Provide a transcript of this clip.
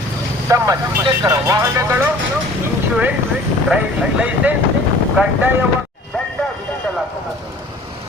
ತಮ್ಮ ದ್ವಿಚಕ್ರ ವಾಹನಗಳು insurance, driving licence ಕಡ್ಡಾಯವಾಗಿ ದಂಡ ವಿಧಿಸಲಾಗುವುದು.